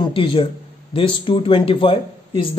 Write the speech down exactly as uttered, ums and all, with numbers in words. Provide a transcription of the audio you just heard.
Integer. This two twenty-five is